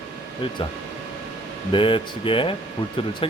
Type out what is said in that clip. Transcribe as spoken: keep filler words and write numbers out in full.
일자. 내측에 볼트를 체결.